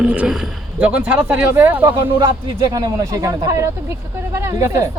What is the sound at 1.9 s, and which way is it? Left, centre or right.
Speech, right.